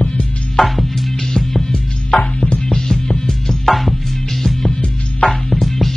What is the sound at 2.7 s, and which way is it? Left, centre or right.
Music, centre.